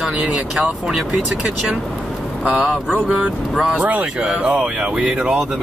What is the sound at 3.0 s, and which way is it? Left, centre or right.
Speech, right.